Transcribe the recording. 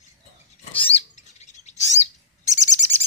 (no speech)